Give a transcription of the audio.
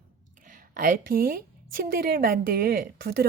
RP 침대를 만들 부드러운.